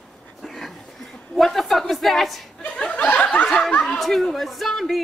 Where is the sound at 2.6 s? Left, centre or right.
Centre.